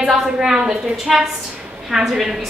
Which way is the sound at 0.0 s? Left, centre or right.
Centre.